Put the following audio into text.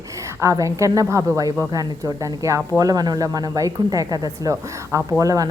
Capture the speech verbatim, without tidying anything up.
ఆ వెంకన్న బాబు వైభోగాన్ని చూడడానికి, ఆ పూలవనంలో మనం వైకుంఠ ఏకాదశిలో ఆ పూలవనం.